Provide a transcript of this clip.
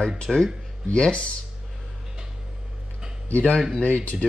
2? Yes. You don't need to do